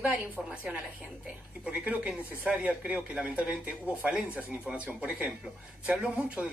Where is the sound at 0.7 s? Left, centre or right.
Right.